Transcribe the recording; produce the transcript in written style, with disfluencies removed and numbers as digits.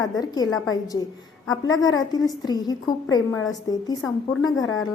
आदर केला पाहिजे. आपल्या घरातील स्त्री ही खूप प्रेमळ असते. ती संपूर्ण घराला.